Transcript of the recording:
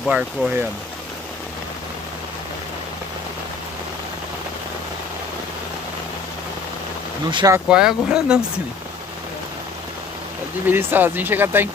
Barco correndo. Não chacoalha agora não, Sininho. Tá de sozinho, chega a estar.